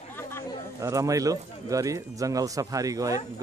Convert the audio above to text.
रमाइलो गरी जङ्गल सफारी।